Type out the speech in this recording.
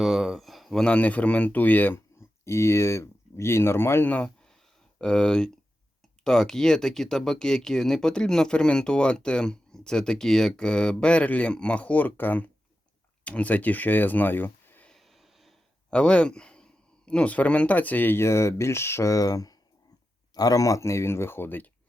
Вона не ферментує і їй нормально. Так, є такі табаки, які не потрібно ферментувати. Це такі, як Берлі, Махорка. Це ті, що я знаю. Але, ну, з ферментацією більш ароматний він виходить.